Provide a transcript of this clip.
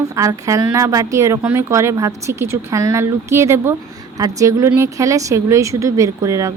আর খেলনা বাটি এরকমই করে, ভাবছি কিছু খেলনা লুকিয়ে দেবো, আর যেগুলো নিয়ে খেলে সেগুলোই শুধু বের করে রাখবো।